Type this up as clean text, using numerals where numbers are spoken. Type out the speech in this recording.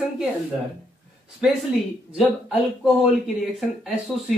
के अंदर स्पेशली जब अल्कोहल की रिएक्शन SOCl।